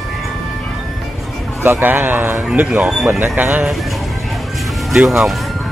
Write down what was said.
Có cá nước ngọt mình á, cá điêu hồng.